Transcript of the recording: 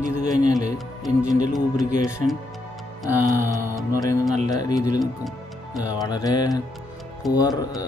ചെയ്ത് കഴിഞ്ഞാൽ എൻജിന്റെ ലൂബ്രിക്കേഷൻ എന്ന് പറയുന്നത് നല്ല രീതിയിൽ നിൽക്കും. വളരെ പുവർ.